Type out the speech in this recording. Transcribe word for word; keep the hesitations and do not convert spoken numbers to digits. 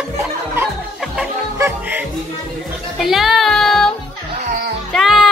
Hello! Ciao!